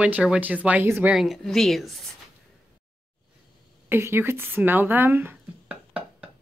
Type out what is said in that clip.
Winter, which is why he's wearing these. If you could smell them.